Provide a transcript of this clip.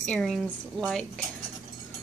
Earrings like.